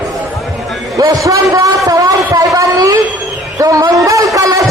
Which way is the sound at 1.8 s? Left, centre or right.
Right.